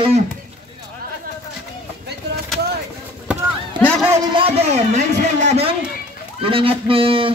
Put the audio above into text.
Nakuha ni Labong. Nice one, Labong. Inangat ni